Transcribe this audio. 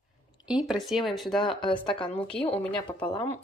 И просеиваем сюда стакан муки, у меня пополам.